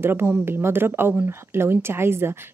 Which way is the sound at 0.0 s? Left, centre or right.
Right.